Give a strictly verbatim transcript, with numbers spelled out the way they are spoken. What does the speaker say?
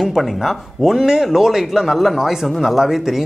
Zoom பண்ணிங்கன்னா ஒன்று low லைட்டில் நல்ல நாய்ஸ் வந்து நல்லாவே தெரியும்.